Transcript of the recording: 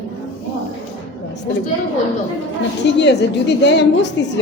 বুঝতে তো বললো। না, ঠিকই আছে, যদি দেয় আমি বুঝতেছি।